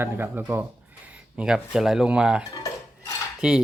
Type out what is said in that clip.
นะครับ แล้วก็ นี่ครับจะไหลลงมา ที่